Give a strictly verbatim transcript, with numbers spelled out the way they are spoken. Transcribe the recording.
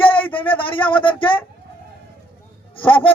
এই দিনে দাঁড়িয়ে আমাদেরকে শপথ।